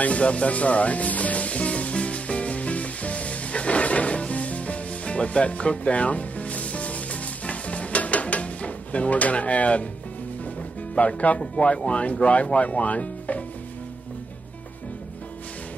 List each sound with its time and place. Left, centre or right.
0.0 s music: left
11.0 s speech: left